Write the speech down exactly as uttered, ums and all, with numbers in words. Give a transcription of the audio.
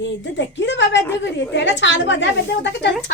এই তো দেখি রে বাবা, দেখি রে, তেলে ছাড়বো, যাবে দে ওটাকে।